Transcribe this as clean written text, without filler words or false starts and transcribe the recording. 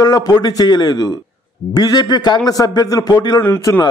పోటీ చేయలేదు. బీజేపీ, కాంగ్రెస్ అభ్యర్థులు పోటీలో నిల్చున్నారు.